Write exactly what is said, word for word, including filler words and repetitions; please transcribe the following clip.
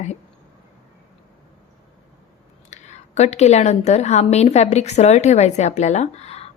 आहे. कट केल्यानंतर हा मेन फॅब्रिक सरळ ठेवायचा आहे आपल्याला.